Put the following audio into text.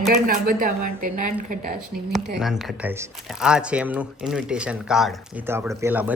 ઘરના બધા માટે નાન ખટાશની મીઠાઈ. નાન ખટાઈશ. આ છે એમનું ઇન્વિટેશન કાર્ડ. એ તો આપણે પેલા.